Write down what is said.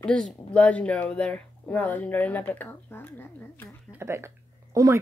This is legendary over there. Not legendary, an epic. Epic. Oh my.